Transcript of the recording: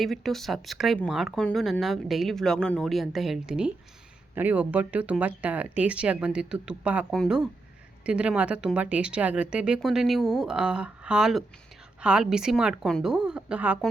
ದಯವಿಟ್ಟು ಸಬ್ಸ್ಕ್ರೈಬ್ ಮಾಡಿಕೊಂಡು ನನ್ನ ಡೈಲಿ ವ್ಲಾಗ್ನ ನೋಡಿ ಅಂತ ಹೇಳ್ತೀನಿ. ನೋಡಿ, ಒಬ್ಬಟ್ಟು ತುಂಬ ಟೇಸ್ಟಿಯಾಗಿ ಬಂದಿತ್ತು. ತುಪ್ಪ ಹಾಕ್ಕೊಂಡು ತಿಂದರೆ ಮಾತ್ರ ತುಂಬ ಟೇಸ್ಟಿಯಾಗಿರುತ್ತೆ. ಬೇಕು ಅಂದರೆ ನೀವು ಹಾಲು ಬಿಸಿ ಮಾಡಿಕೊಂಡು ಹಾಕ್ಕೊಂಡು.